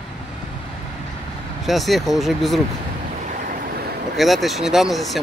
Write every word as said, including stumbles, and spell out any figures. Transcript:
Сейчас ехал уже без рук. А когда-то еще недавно совсем.